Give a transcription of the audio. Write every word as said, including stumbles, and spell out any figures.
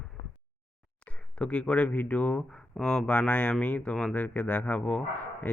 তো কী করে ভিডিও বানাই আমি তোমাদেরকে দেখাবো।